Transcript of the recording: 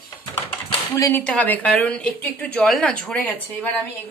তুলে নিতে হবে, কারণ একটু একটু জল না ঝরে গেছে। এবার আমি।